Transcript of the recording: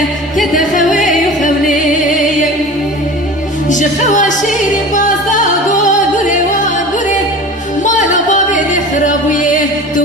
Kete xewê û xewnê ye. Ji xewa şîrîn bazda go nûrê wan nûrê mala bavê lê xirabûyê tu.